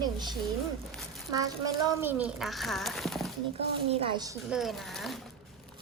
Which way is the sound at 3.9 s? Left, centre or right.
Centre.